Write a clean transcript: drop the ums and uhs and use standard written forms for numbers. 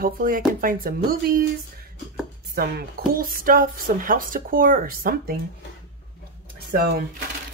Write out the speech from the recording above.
Hopefully I can find some movies, some cool stuff, some house decor or something. So.